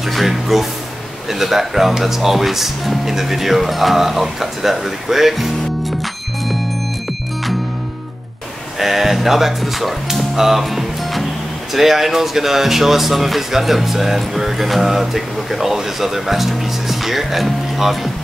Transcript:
Great Goof in the background that's always in the video. I'll cut to that really quick. And now back to the store. Today Ainol's gonna show us some of his Gundams, and we're gonna take a look at all of his other masterpieces here at the Hobby.